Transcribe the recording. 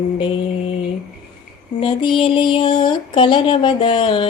ನದಿಯಲೆಯ ಕಲರವದ.